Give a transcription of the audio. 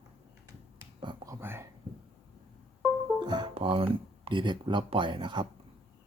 ปรับเข้าไป พอมัน detect เราปล่อยนะครับ